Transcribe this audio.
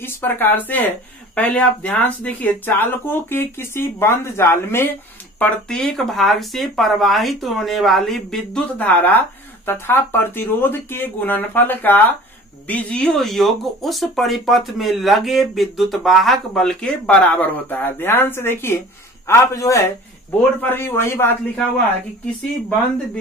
इस प्रकार से है। पहले आप ध्यान से देखिए, चालकों के किसी बंद जाल में प्रत्येक भाग से प्रवाहित होने वाली विद्युत धारा तथा प्रतिरोध के गुणनफल का बीजीय योग उस परिपथ में लगे विद्युत वाहक बल के बराबर होता है। ध्यान से देखिए, आप जो है बोर्ड पर भी वही बात लिखा हुआ है कि किसी बंद।